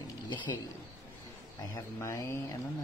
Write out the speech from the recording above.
Yay! I have my, ano na,